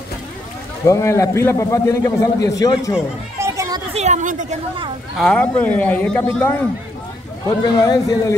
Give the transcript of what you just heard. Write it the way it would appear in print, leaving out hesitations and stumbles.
Pongan la pila, papá, tienen que pasar los 18. Pero que nosotros sí llevamos gente que no nada. Ah, pues ahí el capitán. Cúlpenlo a él si él.